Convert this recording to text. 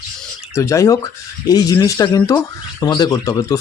তো যাই হোক, এই জিনিসটা কিন্তু তোমাদের করতে হবে। তো।